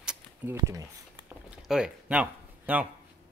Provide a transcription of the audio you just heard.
Give it to me. Okay, now.